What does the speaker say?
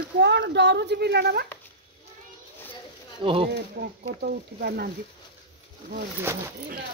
କଣ ଡରୁଛି ପିଲାଟା ବା? ଓହୋ। ପଙ୍କ ତ ଉଠି ପାରୁନାହାନ୍ତି।